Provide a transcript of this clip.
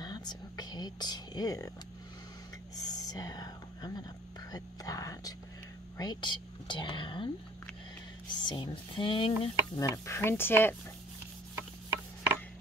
That's okay too. So I'm going to put that right down. Same thing. I'm going to print it.